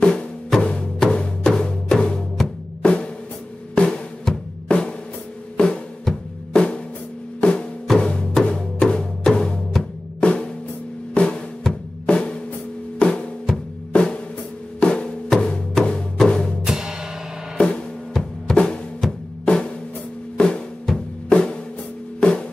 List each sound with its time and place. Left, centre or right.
0.0 s music: centre
2.8 s drum: left
7.3 s music: left
10.2 s drum: centre
13.0 s music: left
13.9 s drum: centre
14.8 s music: centre
16.6 s music: centre
17.6 s music: centre
19.4 s drum: centre
22.2 s music: centre